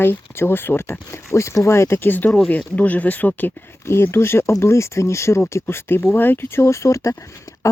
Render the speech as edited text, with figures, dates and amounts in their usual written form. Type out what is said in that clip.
Цього сорта. Ось буває такі здорові, дуже високі і дуже облиствені широкі кусти бувають у цього сорта.